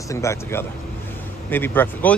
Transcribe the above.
Thing back together. Maybe breakfast. Go.